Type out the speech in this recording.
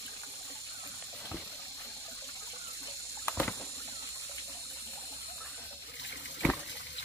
(no speech)